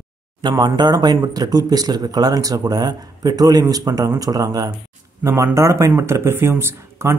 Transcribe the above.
நம்ம அன்றாடம் பயன்படுத்துகிற டூத் பேஸ்ட்டில் இருக்கிற கலரன்ஸில் கூட பெட்ரோலியம் யூஸ் பண்ணுறாங்கன்னு சொல்கிறாங்க. நம்ம அன்றாடம் பயன்படுத்துகிற பெர்ஃப்யூம்ஸ்,